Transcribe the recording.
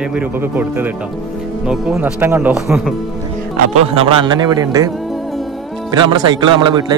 രൂപക്ക് കൊടുത്തത് കേട്ടോ. നോക്കൂ, നഷ്ടം കണ്ടോ. അപ്പോൾ നമ്മുടെ അണ്ണനെ ഇവിടെ ഉണ്ട്. പിന്നെ നമ്മുടെ സൈക്കിൾ നമ്മളെ വീട്ടിലെ.